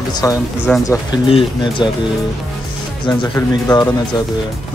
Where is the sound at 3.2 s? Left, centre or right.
Centre.